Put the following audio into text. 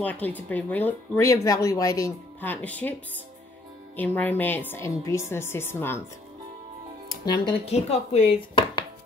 Likely to be reevaluating partnerships in romance and business this month. Now I'm going to kick off with